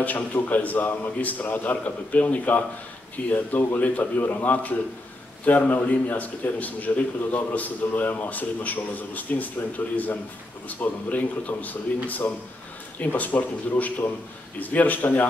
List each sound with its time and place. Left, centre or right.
0.0 s a man's voice: left